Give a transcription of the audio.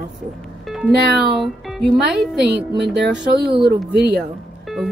Now, you might think when they'll show you a little video of